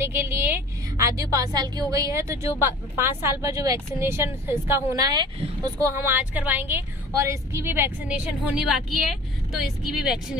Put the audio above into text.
के लिए आदि 5 साल की हो गई है, तो जो 5 साल पर जो वैक्सीनेशन इसका होना है उसको हम आज करवाएंगे। और इसकी भी वैक्सीनेशन होनी बाकी है, तो इसकी भी वैक्सीनेशन।